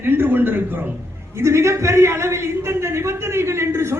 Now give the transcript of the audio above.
நின்று கொண்டிருக்கிறோம். இது மிகப்பெரிய அளவில் இந்தந்த நிபந்தனைகள் என்று.